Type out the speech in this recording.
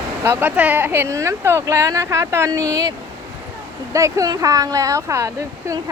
เราก็จะเห็นน้ำตกแล้วนะคะ ตอนนี้ ได้ครึ่งทางแล้วค่ะได้ครึ่งทาง